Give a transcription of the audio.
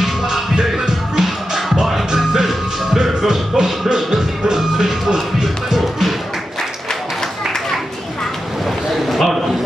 6, 5, 6, 7, 8, 9, 4, 6, 4, 6, 4, 6. Ahora.